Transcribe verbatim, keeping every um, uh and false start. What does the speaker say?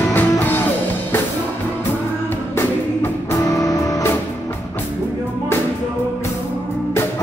When your money's all gone.